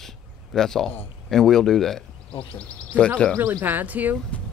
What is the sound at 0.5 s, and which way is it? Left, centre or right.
Speech, centre.